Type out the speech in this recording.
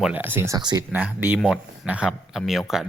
หมดแหละสิ่งศักดิ์สิทธิ์นะดีหมดนะครับเรามีโอกาส